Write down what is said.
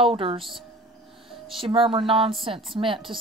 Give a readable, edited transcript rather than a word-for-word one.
Shoulders. She murmured nonsense meant to